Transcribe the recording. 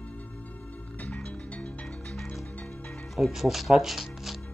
Avec son scratch.